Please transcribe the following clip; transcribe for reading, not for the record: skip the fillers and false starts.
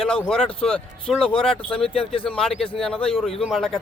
ಎಲ್ಲ ಹೋರಾಟ ಸುಳ್ಳು ಹೋರಾಟ ಸಮಿತಿ ಅಂತ ಕೇಸ್ ಮಾಡಿ ಕೇಸ್ ಏನದ ಇವರು ಇದು ಮಾಡ್ಲಕ.